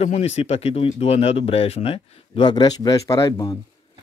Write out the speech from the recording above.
Município aqui do Anel do Brejo, né? Do Agreste Brejo Paraibano.